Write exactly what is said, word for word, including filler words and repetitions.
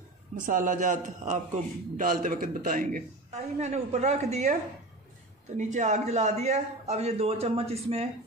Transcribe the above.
मसाला जात आपको डालते वक्त बताएंगे। कढ़ाई मैंने ऊपर रख दिया तो नीचे आग जला दिया। अब ये दो चम्मच इसमें।